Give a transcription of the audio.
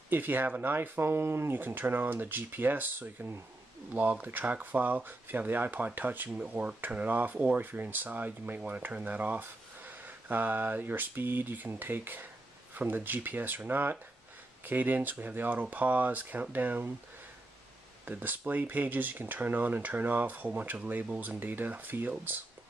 If you have an iPhone, you can turn on the GPS so you can log the track file. If you have the iPod Touch, you can or turn it off, or if you're inside, you might want to turn that off. Your speed you can take from the GPS or not. Cadence, we have the auto pause, countdown. The display pages you can turn on and turn off, a whole bunch of labels and data fields.